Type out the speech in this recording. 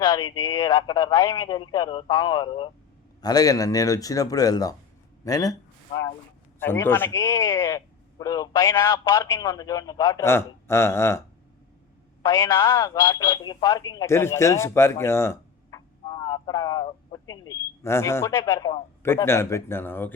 Sir ఇది అక్కడ రాయి మీద వెళ్తారు స్వామివారు. అలాగే నేను వచ్చినప్పుడు వెళ్దాం నేనా. అది మనకి ఇప్పుడు పైన పార్కింగ్ ఉంది చూడండి, ఘాట్ రోడ్ పైన ఘాట్ రోడ్డుకి పార్కింగ్ తెలుసు తెలుసు పార్కింగ్. అక్కడ వచ్చింది. ఫోటో పెడతాం. పెట్టినాను. ఓకే.